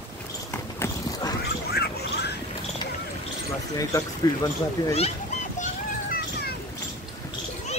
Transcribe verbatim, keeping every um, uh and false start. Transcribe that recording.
बस यहीं तक स्पीड बन जाती है मेरी।